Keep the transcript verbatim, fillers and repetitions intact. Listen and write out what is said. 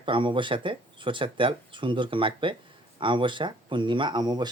অমাবস্যাতে সরষের তেল সুন্দর করে মাখবে। অমাবস্যা, পূর্ণিমা, অমাবস্যা।